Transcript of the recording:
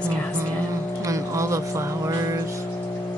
Casket. And all the flowers.